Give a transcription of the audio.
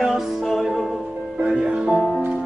아니야.